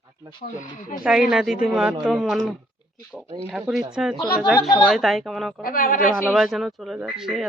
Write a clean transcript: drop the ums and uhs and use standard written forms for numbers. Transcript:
তাই না দিদিমা, তো মন ঠাকুর ইচ্ছা চলে যাক, সবাই তাই কামনা করো যে ভালোভাবে যেন চলে যাক সে।